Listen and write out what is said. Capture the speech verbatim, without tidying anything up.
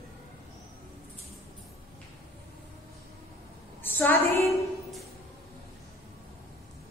स्वाधीन।